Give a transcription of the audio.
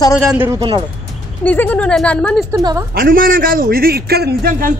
సరోజ అని తిరుగుతున్నాడు. నిజంగా నువ్వు నన్ను అనుమానిస్తున్నావా? అనుమానం కాదు, ఇది ఇక్కడ నిజం.